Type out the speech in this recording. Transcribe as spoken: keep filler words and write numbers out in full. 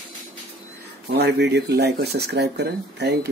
हमारे वीडियो को लाइक और सब्सक्राइब करें। Thank you.